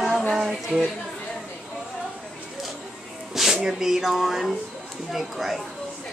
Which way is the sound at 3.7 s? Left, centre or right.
Centre.